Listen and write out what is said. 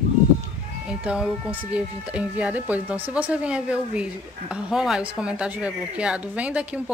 Então eu consegui enviar depois. Então se você vier ver o vídeo, rolar e os comentários estiver bloqueado, vem daqui um pouco.